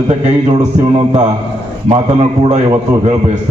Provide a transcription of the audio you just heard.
ಜೊತೆ ಕೈ ಜೋಡಿಸ್ತೀವಿ ಅನ್ನುವಂಥ ಮಾತನ್ನು ಕೂಡ ಇವತ್ತು ಹೇಳ ಬಯಸ್ತೇನೆ.